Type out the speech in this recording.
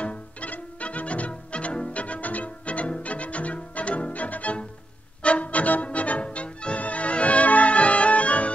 (no speech)